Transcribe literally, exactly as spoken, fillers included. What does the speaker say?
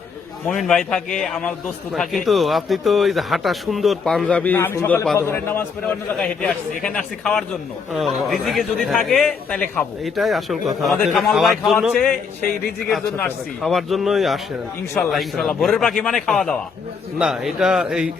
মমিন ভাই থাকে, আমার দোস্ত থাকে। কিন্তু আপনি তো এই যে হাঁটা সুন্দর পাঞ্জাবি, সুন্দর আমি সকালে পাজামা। ফজরের নামাজ পড়ে অন্য জায়গায় হেঁটে আসছি, এখানে আসছি খাওয়ার জন্য। ও, রিজিকে যদি থাকে তাহলে খাবো। এটাই আসল কথা। আপনি আমাদের কামাল ভাই খাওয়ার জন্য- খাওয়াচ্ছে, সেই রিজিকের জন্য আচ্ছা, আচ্ছা, আসছি। খাওয়ার জন্যই আসেন। ইনশাল্লাহ ইনশাল্লাহ। ভোরের পাখি মানে খাওয়া দাওয়া। না, এটা এই।